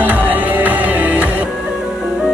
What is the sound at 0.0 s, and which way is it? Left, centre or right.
Music, right.